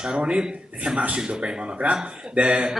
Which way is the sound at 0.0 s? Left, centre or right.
Right.